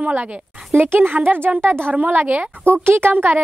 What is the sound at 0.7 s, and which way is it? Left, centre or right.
A woman's voice, right.